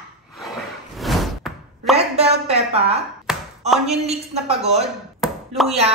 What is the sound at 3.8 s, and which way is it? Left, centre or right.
A woman's voice, centre.